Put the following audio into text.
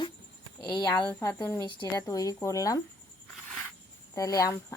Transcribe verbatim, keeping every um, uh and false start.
এই আলফাতুন মিষ্টিটা তৈরি করলাম। তাহলে।